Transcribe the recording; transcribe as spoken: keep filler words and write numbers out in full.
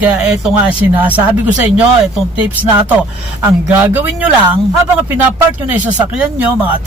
Kaya ito nga sinasabi ko sa inyo, itong tips na to. Ang gagawin nyo lang, habang pinapark nyo na yung sasakyan nyo, mga